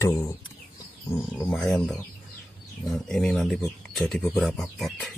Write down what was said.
Lumayan toh. Nah, ini nanti jadi beberapa pot.